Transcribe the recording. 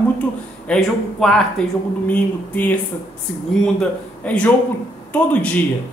Muito, é jogo quarta, é jogo domingo, terça, segunda, é jogo todo dia.